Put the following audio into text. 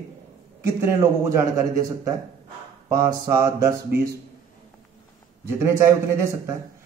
कितने लोगों को जानकारी दे सकता है? 5, 7, 10, 20, जितने चाहे उतने दे सकता है।